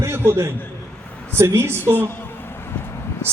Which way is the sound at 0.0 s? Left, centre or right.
Right.